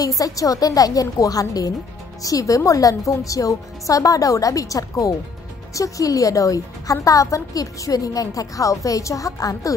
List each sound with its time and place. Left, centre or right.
0.2 s a woman's voice: left